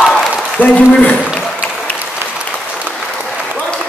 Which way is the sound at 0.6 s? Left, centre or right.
Left.